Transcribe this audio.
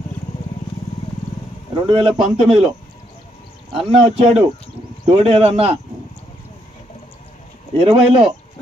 2019లో అన్న వచ్చాడు, తోడేరన్న. 20లో.